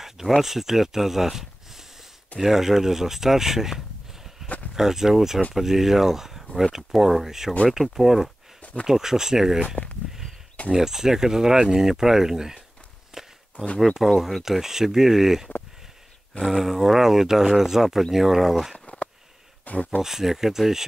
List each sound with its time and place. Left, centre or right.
0.4 s speech: centre
10.7 s speech: centre
14.0 s speech: centre
16.5 s speech: centre
19.6 s speech: left
20.0 s speech: centre